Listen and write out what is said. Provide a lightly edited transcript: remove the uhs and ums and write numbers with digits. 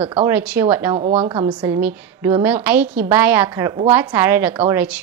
Ƙauracewa ɗan uwanka musulmi, domin aiki baya karɓuwa tare da ƙaurace.